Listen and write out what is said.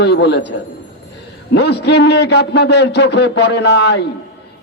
বলেছেন, মুসলিম লীগ আপনাদের চোখে পড়ে নাই।